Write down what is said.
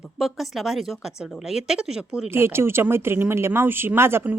बघ बघ कसला भारी झोका चढवला. येते का तुझ्या पुरीला? ते चिवच्या मैत्रिणी म्हणले, मावशी, माझा पण.